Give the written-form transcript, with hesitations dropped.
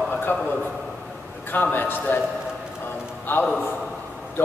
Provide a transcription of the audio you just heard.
A couple of comments that out of